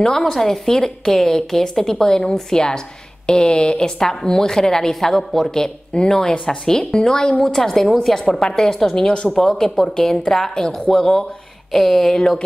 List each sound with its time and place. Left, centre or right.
0.2 s a woman's voice: centre; by 3.9 s left
4.0 s a woman's voice: centre